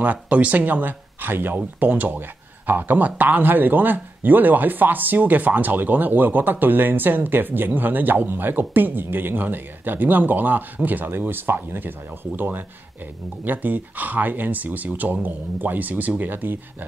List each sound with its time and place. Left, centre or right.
0.0 s speech: right